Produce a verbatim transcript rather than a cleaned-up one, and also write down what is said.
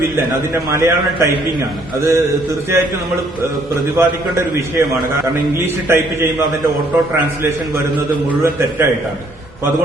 Villain അതിന്റെ Malayalam typing ആണ്. അത് തീർച്ചയായിട്ടും നമ്മൾ പ്രതിപാദിക്കേണ്ട ഒരു വിഷയമാണ്. കാരണം ഇംഗ്ലീഷ് ടൈപ്പ് ചെയ്യുമ്പോൾ അതിന്റെ ഓട്ടോ ട്രാൻസ്ലേഷൻ വരുന്നത് മുഴുവൻ തെറ്റായിട്ടാണ്. അപ്പൊ അതുകൊണ്ട്.